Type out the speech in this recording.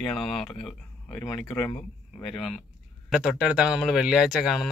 ചെയ്യണമെന്നാണ് പറഞ്ഞത്. ഒരു മണിക്കൂർ കഴിയുമ്പം വരുമെന്ന്. ഇവിടെ തൊട്ടടുത്താണ് നമ്മൾ വെള്ളിയാഴ്ച കാണുന്ന.